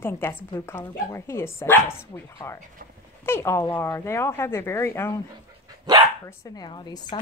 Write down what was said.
Think that's Bluecollar Boy. He is such a sweetheart. They all are. They all have their very own personalities.